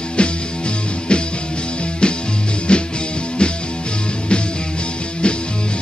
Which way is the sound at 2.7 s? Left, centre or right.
Left.